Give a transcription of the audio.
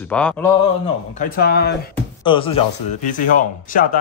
吧。好了，那我们开拆，24小时 PC Home 下单。